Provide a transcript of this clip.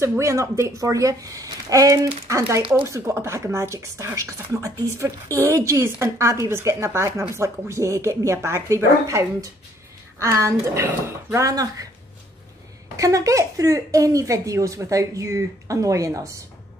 Away an update for you. And I also got a bag of magic stars because I've not had these for ages, and Abby was getting a bag and I was like, oh yeah, get me a bag. They were £1. And Rannoch, can I get through any videos without you annoying us?